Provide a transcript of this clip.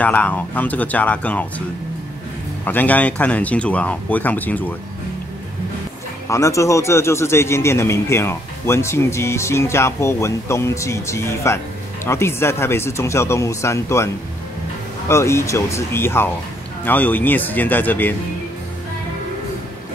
加辣哦，他们这个加辣更好吃，好像应该看得很清楚了哦，不会看不清楚了。好，那最后这就是这间店的名片哦，文庆鸡，新加坡文东记鸡饭，然后地址在台北市忠孝东路3段219之1号哦，然后有营业时间在这边。